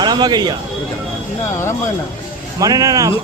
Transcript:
Arambagh area. না, আরামবাগ না। মানে না না।